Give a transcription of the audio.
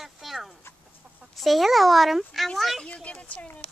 Say hello, Autumn. You get a turn.